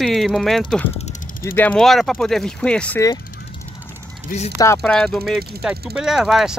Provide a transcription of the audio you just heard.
Esse momento de demora para poder vir conhecer, visitar a Praia do Meio aqui em Itaituba e levar essa